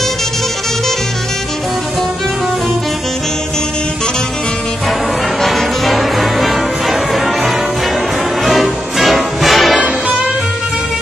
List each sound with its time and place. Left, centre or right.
5.4 s music: centre